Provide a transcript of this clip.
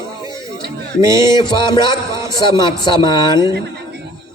มีความรักสมัครสมาน